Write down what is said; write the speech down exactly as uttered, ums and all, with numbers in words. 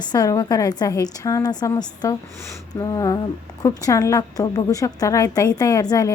सर्व करायचा आहे. छान असा मस्त खूप छान लागतो. बघू शकता, रायताही तयार झाले.